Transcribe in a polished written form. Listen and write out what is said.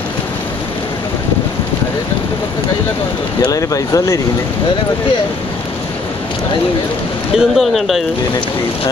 ഇയാളതിന് പൈസ അല്ലേ ഇരിക്കുന്നേ? ഇതെന്താ പറഞ്ഞാ ഇത്?